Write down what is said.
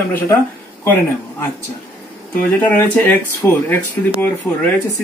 আমরা সেটা করে নেব। আচ্ছা, তো যেটা রয়েছে x4, x to the power 4 রয়েছে।